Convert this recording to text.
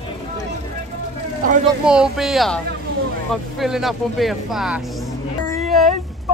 I got more beer. I'm filling up on beer fast. Here he is.